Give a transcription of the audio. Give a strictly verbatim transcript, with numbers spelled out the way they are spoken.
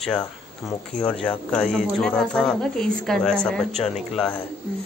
मुखी और जाग का ये जोड़ा था, तो ऐसा बच्चा निकला है।